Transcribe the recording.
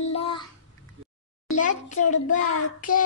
لا ترباك.